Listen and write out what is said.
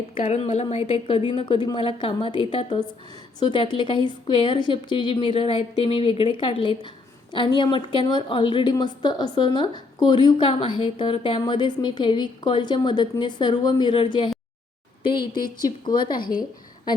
कारण मला माहीत आहे कधी ना कधी मला कामात येतातच. सो त्यातले काही स्क्वेअर शेपचे जे मिरर आहेत ते मी वेगळे काढलेत आणि या मटक्यांवर ऑलरेडी मस्त असं ना कोरीव काम आहे, तर त्यामध्येच मी फेविकॉलच्या मदतीने सर्व मिरर जे आहे ते इथे चिपकवत आहे. आणि